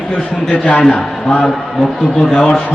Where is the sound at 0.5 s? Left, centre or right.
Left.